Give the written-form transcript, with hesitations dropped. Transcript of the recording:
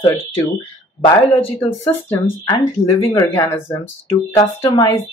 To biological systems and living organisms to customize